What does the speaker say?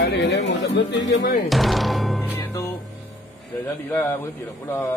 Boleh demo tak berhenti dia main. Ini tu. Dah jadilah, berhenti lah pula.